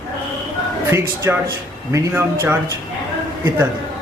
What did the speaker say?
Fixed charge, minimum charge ইত্যাদি।